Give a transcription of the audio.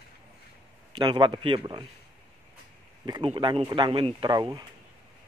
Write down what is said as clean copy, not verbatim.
ដឹងសុវត្ថិភាពបណ្ដោយវាក្ដុងក្ដាំងក្ដុងក្ដាំងមិនត្រូវ។